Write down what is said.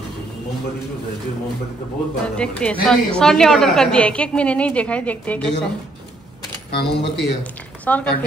मोमबत्ती तो है, फिर मोमबत्ती तो बहुत बार देखते हैं, सर ने ऑर्डर कर दिया है केक, मैंने नहीं देखा है, देखते हैं कैसा है। हाँ, मोमबत्ती है। सर का।